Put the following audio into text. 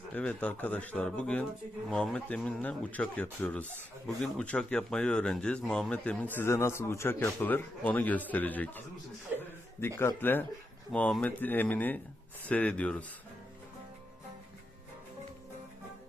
Evet arkadaşlar, bugün Muhammed Emin'le uçak yapıyoruz. Bugün uçak yapmayı öğreneceğiz. Muhammed Emin size nasıl uçak yapılır onu gösterecek. Dikkatle Muhammed Emin'i seyrediyoruz.